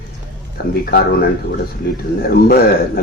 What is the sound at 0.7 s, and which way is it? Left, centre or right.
Speech, left.